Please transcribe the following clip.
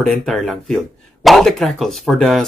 For the entire lung field, while the crackles for the